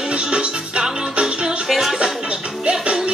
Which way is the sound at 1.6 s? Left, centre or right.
Centre.